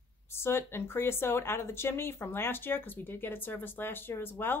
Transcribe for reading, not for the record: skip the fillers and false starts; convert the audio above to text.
soot and creosote out of the chimney from last year, because we did get it serviced last year as well.